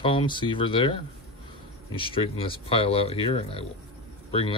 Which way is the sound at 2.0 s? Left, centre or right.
Centre.